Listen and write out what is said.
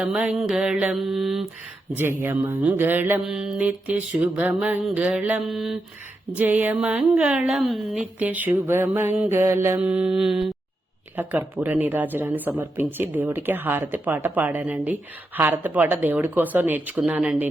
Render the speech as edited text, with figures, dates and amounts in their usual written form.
మంగళం జయమంగళం నిత్య శుభమంగళం జయమంగళం నిత్య శుభమంగళం. ఇలా కర్పూర నీరాజనాన్ని సమర్పించి దేవుడికి హారతి పాట పాడానండి. హారతి పాట దేవుడి కోసం నేర్చుకున్నానండి.